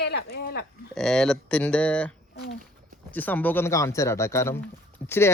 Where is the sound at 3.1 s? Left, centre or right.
Centre.